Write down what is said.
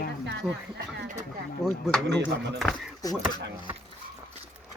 โอ้ย โอ้ย เบิ่งลูก โอ้ย